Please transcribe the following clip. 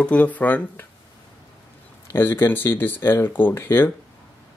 Go to the front. As you can see this error code here.